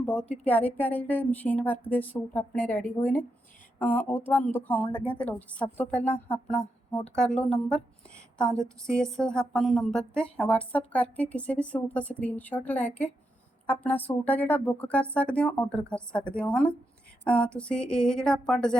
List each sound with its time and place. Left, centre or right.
0.0 s a woman's voice: centre
6.1 s speech: left
7.2 s a woman's voice: centre
8.6 s a woman's voice: centre